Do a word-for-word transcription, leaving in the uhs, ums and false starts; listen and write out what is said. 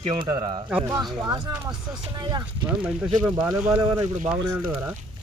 ఏముంటుందిరా? అబ్బా, వాసన మస్తు వస్తున్నాయిగా. ఇంతసేపు బాగాలే బాగాలేవన్నా, ఇప్పుడు బాగున్నాయి అంటారా?